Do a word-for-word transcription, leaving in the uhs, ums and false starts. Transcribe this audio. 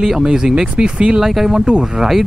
Amazing, makes me feel like I want to ride.